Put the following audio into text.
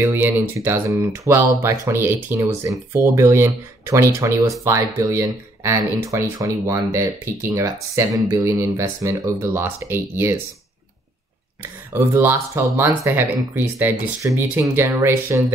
Billion in 2012. By 2018, it was in 4 billion. 2020 was 5 billion. And in 2021, they're peaking about 7 billion investment over the last 8 years. Over the last 12 months, they have increased their distributing generation.